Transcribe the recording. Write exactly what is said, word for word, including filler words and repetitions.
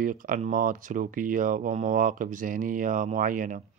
أنماط سلوكية ومواقف ذهنية معينة.